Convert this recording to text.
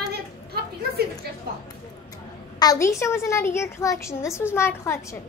Popped your favorite stress ball. At least it wasn't out of your collection. This was my collection.